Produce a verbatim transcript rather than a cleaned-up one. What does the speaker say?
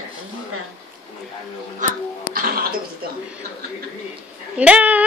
Ah, tu situ. Dah.